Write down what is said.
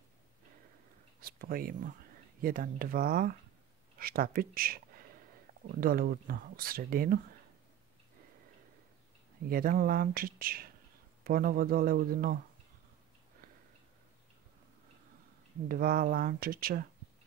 Spojimo 1, 2, štapić, dole u dno u sredinu, jedan lančić, ponovo dole u dno, dva lančića.